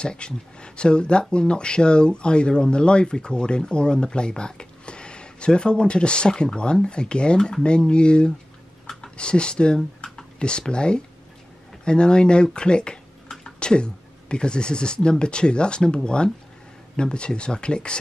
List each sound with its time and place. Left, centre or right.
0.0 s speech: left